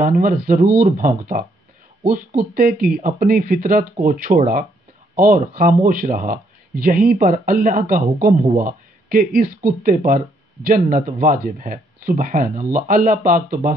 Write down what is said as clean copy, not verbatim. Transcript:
जानवर ज़रूर भौंकता। उस कुत्ते की अपनी फितरत को छोड़ा और ख़ामोश रहा। यहीं पर अल्लाह का हुक्म हुआ कि इस कुत्ते पर जन्नत वाजिब है। सुबहान अल्लाह। अल्लाह पाक तो बस।